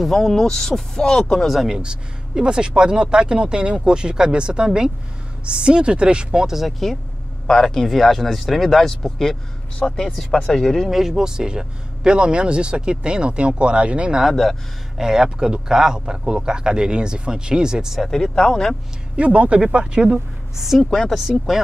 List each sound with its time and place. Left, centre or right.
0.0 s speech: centre
1.4 s speech: centre
1.7 s speech: right
6.4 s speech: centre
7.4 s speech: centre
10.9 s speech: centre; by 14.2 s right
14.3 s speech: centre
15.0 s speech: centre
17.9 s speech: centre
19.1 s speech: right
20.5 s speech: centre